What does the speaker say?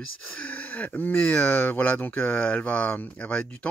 Mais voilà, donc elle va être du temps.